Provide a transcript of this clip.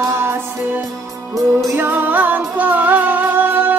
가슴 부여안고.